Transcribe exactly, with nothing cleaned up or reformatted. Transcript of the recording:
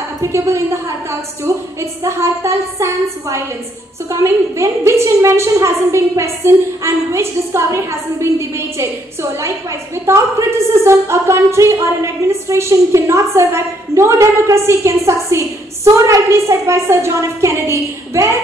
Applicable in the Hartals too. It's the Hartal sans violence. So coming when which invention hasn't been questioned and which discovery hasn't been debated. So likewise, without criticism, a country or an administration cannot survive. No democracy can succeed. So rightly said by Sir John F. Kennedy. Where